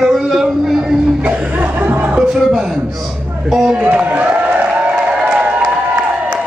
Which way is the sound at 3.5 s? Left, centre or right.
Centre.